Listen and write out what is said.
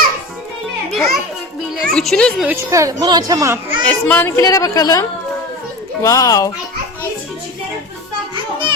Üçünüz mü? Üç bunu açamam. Esma'nınkilere bakalım. Wow. Hiç küçüklere fırsat yok.